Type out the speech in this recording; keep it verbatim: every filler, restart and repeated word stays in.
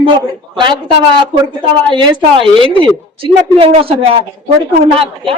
నాకుతావా, కొరుకుతావా, వేస్తావా, ఏంది? చిన్న పిల్లలు కూడా వస్తారు కదా, కొరుకు నాకు.